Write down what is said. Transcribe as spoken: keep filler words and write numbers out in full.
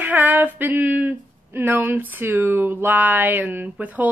Have been known to lie and withhold.